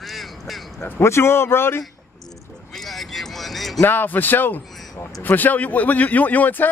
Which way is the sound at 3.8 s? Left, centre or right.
Left.